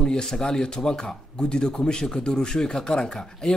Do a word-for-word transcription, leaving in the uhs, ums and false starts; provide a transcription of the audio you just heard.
Iyo sagaal iyo tobanka. Guddida Komishanka Doorashooyinka Qaranka ayaa.